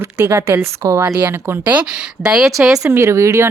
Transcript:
పూర్తిగా తెలుసుకోవాలి అనుకుంటే దయచేసి మీరు వీడియో